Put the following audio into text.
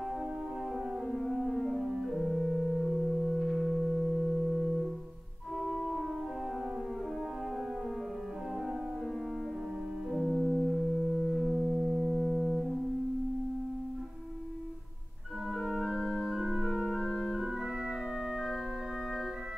(no speech)